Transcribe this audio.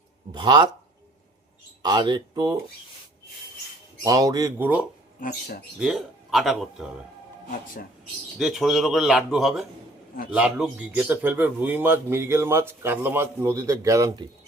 ভাত আর একটু পাউরুটির গুঁড়ো দিয়ে আটা করতে হবে। আচ্ছা। দিয়ে ছোটো ছোটো করে লাড্ডু হবে। লাড্ডু গেঁথে ফেলবে। রুই মাছ, মৃগেল মাছ, কাতলা মাছ নদীতে গ্যারান্টি।